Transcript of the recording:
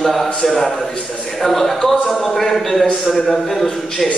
La serata di stasera. Allora, cosa potrebbe essere davvero successo?